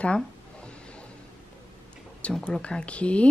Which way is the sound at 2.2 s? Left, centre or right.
Left.